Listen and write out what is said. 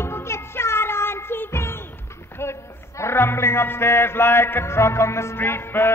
People get shot on TV. Rumbling upstairs like a truck on the street.